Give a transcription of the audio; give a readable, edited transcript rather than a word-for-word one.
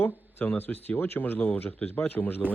Це у нас ось ці очі, можливо, вже хтось бачив, можливо.